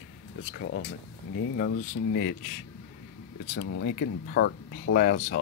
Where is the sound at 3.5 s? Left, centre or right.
Left.